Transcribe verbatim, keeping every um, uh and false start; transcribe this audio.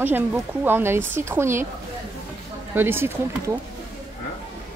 Moi j'aime beaucoup. Ah, on a les citronniers. Euh, les citrons plutôt.